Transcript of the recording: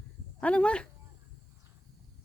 มาลงมา